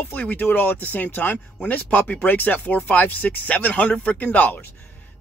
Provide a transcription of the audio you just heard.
Hopefully we do it all at the same time when this puppy breaks at 400, 500, 600, 700 freaking dollars.